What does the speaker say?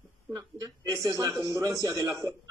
No, ya. Esa es la congruencia de la cual.